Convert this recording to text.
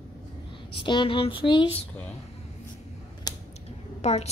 Stan Humphries. Okay. Bart.